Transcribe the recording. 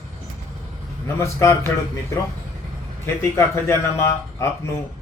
નમસ્કાર ખેડૂત મિત્રો, ખેતી કા ખજાનામાં આપનું.